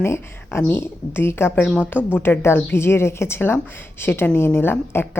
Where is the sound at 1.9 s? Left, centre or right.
Right.